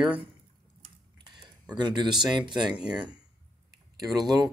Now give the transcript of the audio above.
We're going to do the same thing here. Give it a little